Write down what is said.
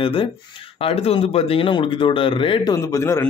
இது. அடுத்து வந்து பார்த்தீங்கன்னா உங்களுக்கு இதோட ரேட் வந்து பார்த்தீங்கன்னா.